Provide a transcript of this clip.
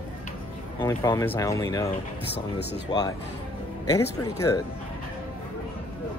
Only problem is I only know the song This Is Why. It is pretty good.